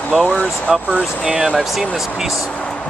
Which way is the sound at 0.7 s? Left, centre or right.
Centre.